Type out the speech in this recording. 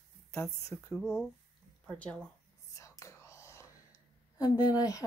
That's so cool. Bargello. So cool. And then I